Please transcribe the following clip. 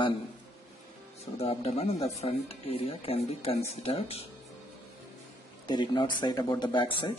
So the abdomen and the front area can be considered. They did not say it about the back side.